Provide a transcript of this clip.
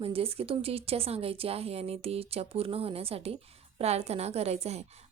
म्हणजेच की तुमची इच्छा सांगायची आहे आणि ती इच्छा पूर्ण होण्यासाठी प्रार्थना करायचं आहे.